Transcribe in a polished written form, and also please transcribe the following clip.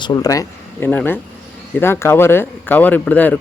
சொல்கிறேன் என்னென்னு. இதான் கவரு. கவர் இப்படி தான் இருக்கும்.